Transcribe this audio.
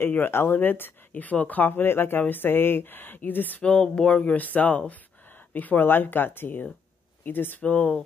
in your element. You feel confident, like I was saying. You just feel more of yourself before life got to you. You just feel